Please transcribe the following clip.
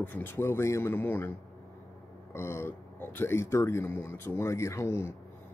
From 12 a.m. in the morning to 8:30 in the morning. So when I get home,